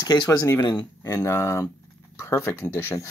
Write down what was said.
The case wasn't even in perfect condition.